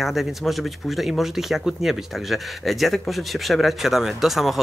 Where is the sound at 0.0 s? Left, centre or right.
Centre.